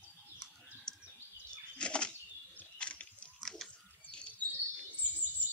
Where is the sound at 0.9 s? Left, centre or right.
Centre.